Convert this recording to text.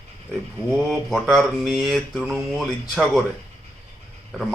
এই ভুয়ো ভোটার নিয়ে তৃণমূল ইচ্ছা করে একটা।